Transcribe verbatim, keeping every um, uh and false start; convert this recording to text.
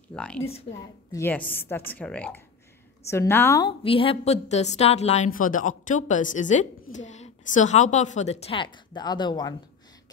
Line. This flag. Yes, that's correct. So now we have put the start line for the octopus, is it? Yeah. So how about for the tag, the other one?